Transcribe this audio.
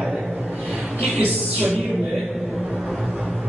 कि इस शरीर में।